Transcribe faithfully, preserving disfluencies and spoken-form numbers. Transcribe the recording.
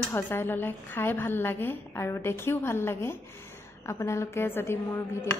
সজাই ল'লে খাই ভাল লাগে আৰু দেখিও ভাল লাগে। আপোনালোকে যদি মোৰ ভিডিঅ'।